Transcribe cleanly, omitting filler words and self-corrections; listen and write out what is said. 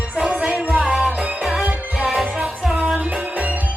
สงสัยว่าอาจจะสับสน